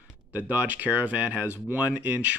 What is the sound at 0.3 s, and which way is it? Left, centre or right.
Speech, right.